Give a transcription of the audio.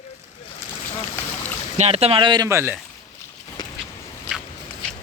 ഇനി അടുത്ത മഴ വരുമ്പോൾ അല്ലേ?